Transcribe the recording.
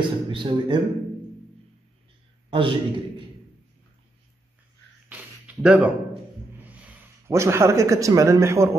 صفر يساوي m a g y. دابا واش الحركة كتتم على المحور؟